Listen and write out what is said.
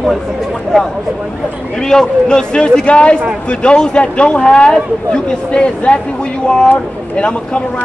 Want to see $20. Here we go. No, seriously, guys, for those that don't have, you can stay exactly where you are, and I'm gonna come around.